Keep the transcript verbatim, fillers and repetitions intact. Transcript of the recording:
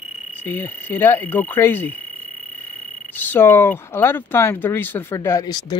See, see that? It go crazy. So a lot of times the reason for that is the